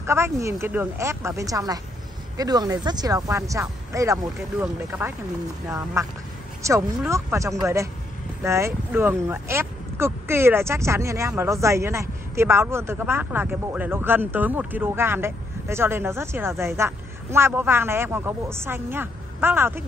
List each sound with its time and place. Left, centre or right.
0.0 s speech: centre